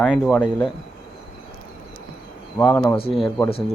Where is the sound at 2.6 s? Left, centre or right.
Centre.